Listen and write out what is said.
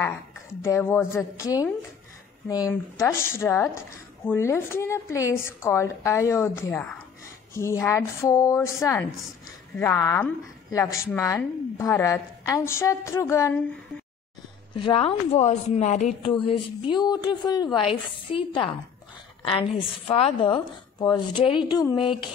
There was a king named Dashrath who lived in a place called Ayodhya. He had four sons, Ram, Lakshman, Bharat and Shatrughan. Ram was married to his beautiful wife Sita, and his father was ready to make